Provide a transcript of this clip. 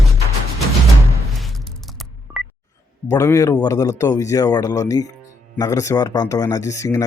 బుడమేరు వరదలతో విజయవాడలోని నగర శివారు ప్రాంతమైన అజిత్ సింగ్.